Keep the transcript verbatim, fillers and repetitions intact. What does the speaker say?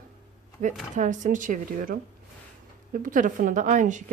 Ve tersini çeviriyorum. Ve bu tarafını da aynı şekilde.